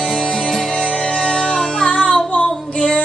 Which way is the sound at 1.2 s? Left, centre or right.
Centre.